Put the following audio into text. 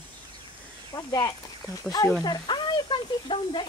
What's that? Tapos yun. Ah, you can sit down there.